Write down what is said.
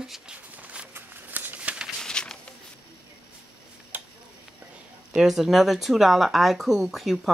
There's another $2 iCool coupon.